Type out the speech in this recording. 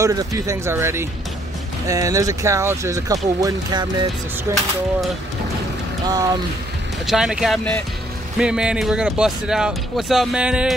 Loaded a few things already. And there's a couch, there's a couple wooden cabinets, a screen door, a china cabinet. Me and Manny, we're gonna bust it out. What's up, Manny?